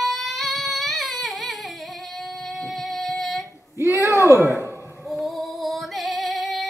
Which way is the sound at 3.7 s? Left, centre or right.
Right.